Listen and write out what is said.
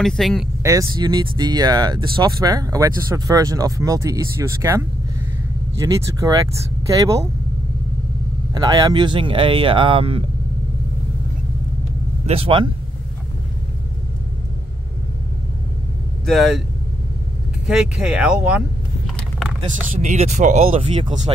Only thing is you need the software, a registered version of MultiECUScan. You need the correct cable, and I am using a this one, the KKL one. This is needed for all the vehicles.